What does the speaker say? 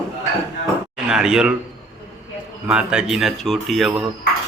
નારિયેલ માતાજીના ચોટી હવે.